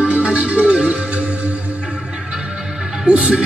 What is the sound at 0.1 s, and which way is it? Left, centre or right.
Music, right.